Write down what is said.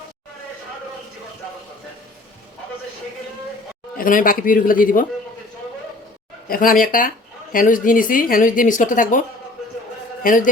এখন আমি বাকি পিউরিগুলো দিয়ে দিব। এখন আমি একটা হ্যান্ডউইচ দিয়ে নিছি, হ্যান্ডউইচ দিয়ে মিক্স করতে থাকবো। হ্যান্ডউইচ দিয়ে।